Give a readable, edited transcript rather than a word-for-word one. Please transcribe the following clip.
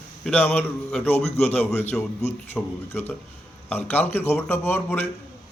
এটা আমার একটা অভিজ্ঞতা হয়েছে, অদ্ভুত সব অভিজ্ঞতা। আর কালকের খবরটা পাওয়ার পরে।